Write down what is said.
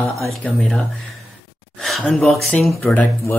आज का मेरा अनबॉक्सिंग प्रोडक्ट।